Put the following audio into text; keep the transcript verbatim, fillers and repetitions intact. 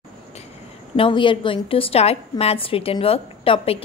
Now we are going to start maths written work. Topic.